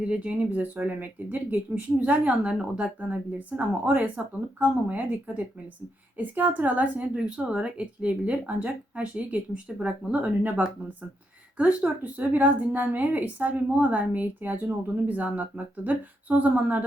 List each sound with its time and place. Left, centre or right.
0.0 s speech: right
11.5 s speech: centre